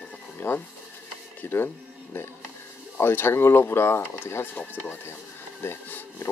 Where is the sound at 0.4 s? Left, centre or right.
Left.